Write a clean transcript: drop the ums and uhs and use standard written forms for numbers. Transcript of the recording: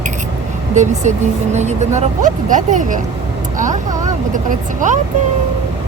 Деві сьогодні зі мною їде на роботу, да, Деві? Ага, буде працювати.